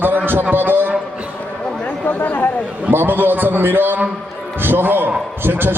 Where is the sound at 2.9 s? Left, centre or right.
Right.